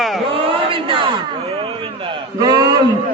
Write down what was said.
Govinda Govinda. Govinda.